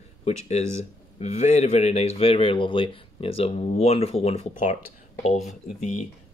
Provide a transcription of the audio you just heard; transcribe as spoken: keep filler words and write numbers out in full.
which is very, very nice, very, very lovely. It's a wonderful, wonderful part of the